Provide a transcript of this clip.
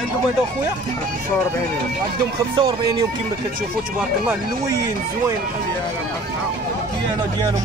عندهم هذا خويا؟ 45 يوم. عندهم 45 يوم كما كتشوفوا تبارك الله، اللوين زوين ديالو.